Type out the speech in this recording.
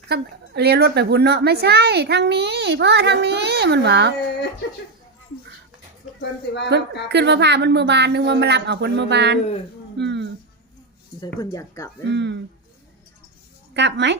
เลี้ยวรถไปพุ่นเนาะไม่ใช่ทางนี้พ่อทางนี้มันบอก เพิ่นสิว่า เพิ่นขึ้นมาพามันมือบานนึกว่ามารับเอาคนมือบาน ใส่เพิ่นอยากกลับ อืม กลับไหม